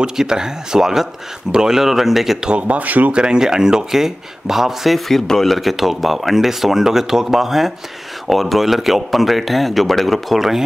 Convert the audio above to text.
रोज की तरह स्वागत। ब्रॉयलर और अंडे के थोक भाव शुरू करेंगे अंडों के भाव से, फिर ब्रॉयलर के थोक भाव। अंडे 100 अंडों के थोक भाव हैं और ब्रॉयलर के ओपन रेट हैं जो बड़े ग्रुप खोल रहे हैं।